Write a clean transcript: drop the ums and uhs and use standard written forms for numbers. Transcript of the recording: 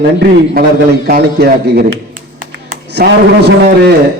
நன்றி மலர்களை காணிக்கையாக்குகிறேன். சார் கூட சொன்னாரு,